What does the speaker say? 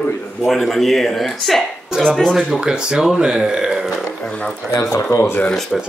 Buone maniere? Sì. La buona educazione è altra cosa rispetto.